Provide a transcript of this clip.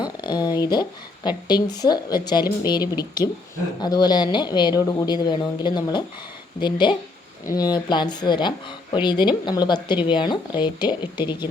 ഇത് കട്ടിങ്സ് വെച്ചാലും വേര് പിടിക്കും. അതുപോലെ തന്നെ വേരോട് കൂടിയത് വേണമെങ്കിലും നമ്മൾ ഇതിന്റെ പ്ലാന്റ്സ് തരാം. അപ്പോൾ ഇതിനും നമ്മൾ 10 രൂപയാണ് റേറ്റ് ഇട്ടിരിക്കുന്നത്.